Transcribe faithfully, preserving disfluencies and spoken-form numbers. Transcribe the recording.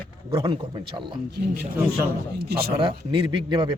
গ্রহণ করবেন ইনশাআল্লাহ। আপনারা নির্বিঘ্নভাবে।